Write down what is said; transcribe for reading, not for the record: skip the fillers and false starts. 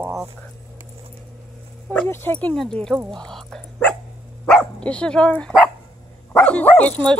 Walk. We're just taking a little walk. This is Gizmo's.